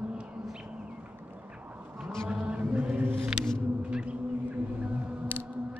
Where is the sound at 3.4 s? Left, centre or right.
Right.